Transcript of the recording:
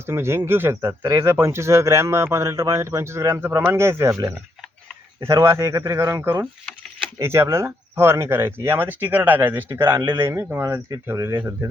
तुम्ही झिंक घेऊ शकतात. तर याचं 25 ग्रॅम, 15 लिटर पाण्यासाठी 25 ग्रॅमचं प्रमाण घ्यायचं आहे आपल्याला. ते सर्व असं एकत्रीकरण करून याची आपल्याला फवारणी करायची. यामध्ये स्टिकर टाकायचे. स्टिकर आणलेलं आहे मी तुम्हाला, ते ठेवलेले आहे सध्या.